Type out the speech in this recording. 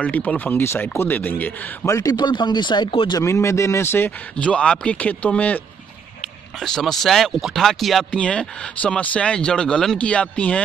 Multiple fungicide को दे देंगे। Multiple fungicide को ज़मीन में देने से जो आपके खेतों में समस्याएं उकठा की आती हैं, समस्याएं जड़ गलन की आती हैं।